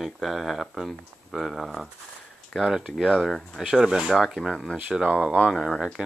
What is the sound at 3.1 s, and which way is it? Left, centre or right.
Speech, centre.